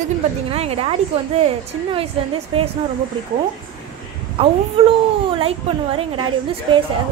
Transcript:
எதுக்குன்னு பார்த்தீங்கன்னா, எங்கள் டேடிக்கு வந்து சின்ன வயசுலேருந்தே ஸ்பேஸ்னால் ரொம்ப பிடிக்கும். அவ்வளோ லைக் பண்ணுவார் எங்கள் டேடி வந்து ஸ்பேஸை.